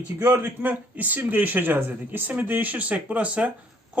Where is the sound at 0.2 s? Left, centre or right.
Right.